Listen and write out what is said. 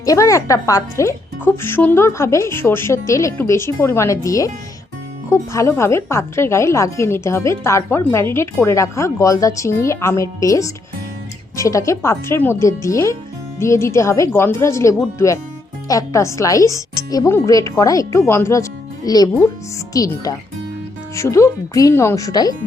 এবার একটা পাত্রে খুব সুন্দরভাবে সর্ষের তেল একটু বেশি পরিমাণে দিয়ে খুব ভালোভাবে পাত্রের গায়ে লাগিয়ে নিতে হবে। তারপর ম্যারিনেট করে রাখা গলদা চিংড়ি আমের পেস্ট সেটাকে পাত্রের মধ্যে দিয়ে দিয়ে দিতে হবে গন্ধরাজ লেবুর একটা স্লাইস এবং গ্রেট করা একটু গন্ধরাজ লেবুর স্কিনটা, শুধু গ্রিন অংশটাই।